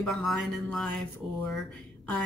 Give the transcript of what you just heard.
Behind in life, or I